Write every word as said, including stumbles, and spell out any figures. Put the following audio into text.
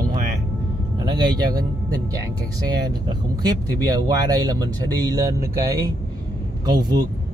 Hòa, nó gây cho cái tình trạng kẹt xe thật là khủng khiếp. Thì bây giờ qua đây là mình sẽ đi lên cái cầu vượt.